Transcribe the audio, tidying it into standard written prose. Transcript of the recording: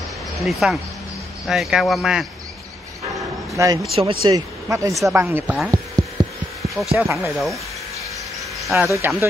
Lifan. Đây Kawama. Đây Mitsubishi made in Japan Nhật Bản. Cốt xéo thẳng đầy đủ. Tôi chậm tôi.